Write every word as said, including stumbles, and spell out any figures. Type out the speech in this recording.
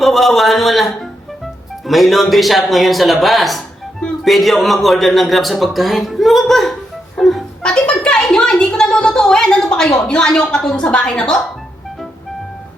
Kawawa naman ah. May laundry shop ngayon sa labas. Pwede ako mag-order ng Grab sa pagkain. Ano ka ba? Pati pagkain nyo, hindi ko nalulutuin. Ano ba kayo? Ginawa niyo akong katulong sa bahay na to?